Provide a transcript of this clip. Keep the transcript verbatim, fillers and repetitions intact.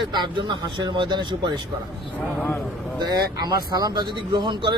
তার জন্য হাসরের ময়দানে সুপারিশ করা। তো এ, আমার সালামটা যদি গ্রহণ করে।